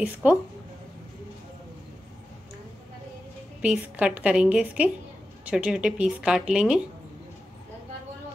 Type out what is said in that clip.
इसको piece cut करेंगे, इसके छोटे छोटे पीस काट लेंगे।